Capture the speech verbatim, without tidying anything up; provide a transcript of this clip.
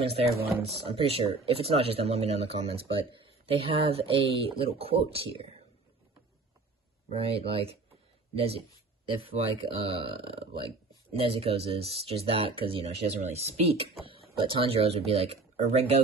Slayer ones, I'm pretty sure, if it's not just them, let me know in the comments, but they have a little quote here, right? Like, Nez if like, uh, like, Nezuko's is just that, because, you know, she doesn't really speak, but Tanjiro's would be like, or Rengoku.